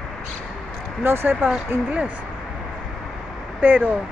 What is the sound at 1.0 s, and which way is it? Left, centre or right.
Speech, right.